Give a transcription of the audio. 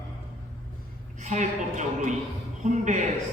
사회법적으로 혼배.